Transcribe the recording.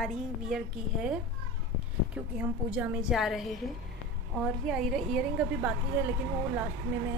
Sari wear की है क्योंकि हम पूजा में जा रहे हैं। और ये इयरिंग अभी बाकी है, लेकिन वो लास्ट में मैं।